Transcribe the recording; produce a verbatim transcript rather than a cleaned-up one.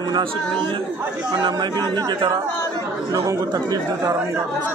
मुनासिब नहीं है, वरना मैं भी इन्हीं की तरह लोगों को तकलीफ़ देता रहूँगा।